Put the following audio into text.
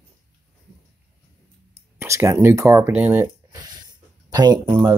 It's got new carpet in it, paint in most